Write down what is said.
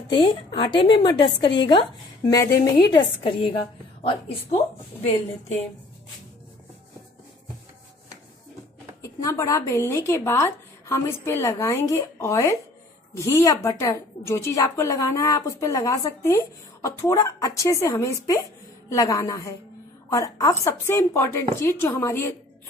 आटे में मत डस्ट करिएगा, मैदे में ही डस्ट करिएगा। और इसको बेल लेते हैं। इतना बड़ा बेलने के बाद हम इस पे लगाएंगे ऑयल, घी या बटर, जो चीज आपको लगाना है आप उस पे लगा सकते हैं। और थोड़ा अच्छे से हमें इस पे लगाना है। और अब सबसे इम्पोर्टेंट चीज जो हमारी